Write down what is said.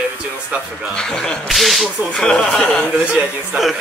うちのスタッフがそうそうそうそうってインドネシア人スタッフが。